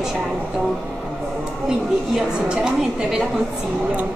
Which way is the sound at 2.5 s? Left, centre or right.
Centre.